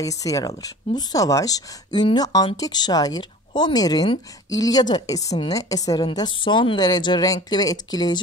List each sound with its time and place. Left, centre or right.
0.0 s speech: centre